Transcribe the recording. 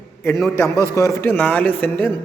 850 square feet, 4 saint.